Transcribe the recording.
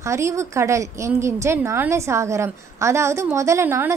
அறிவு கடல் என்கின்ற ஞானசாகரம். அதாவது முதல்ல ஞான